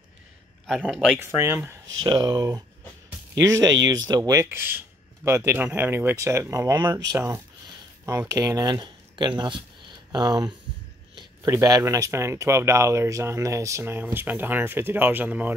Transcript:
I don't like Fram, so usually I use the Wix, but they don't have any Wix at my Walmart, so I'll K&N, good enough. Pretty bad when I spent $12 on this and I only spent $150 on the motor.